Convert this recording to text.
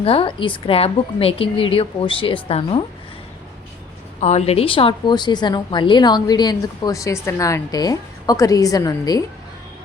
ఈ scrap book making video post చేస్తాను. Already short post చేశాను, మళ్ళీ లాంగ్ వీడియో ఎందుకు పోస్ట్ చేస్తున్నా అంటే ఒక రీజన్ ఉంది.